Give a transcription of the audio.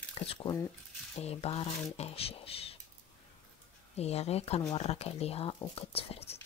كتكون عبارة عن اعشاش، هي غير كنورك عليها وكتفرتت.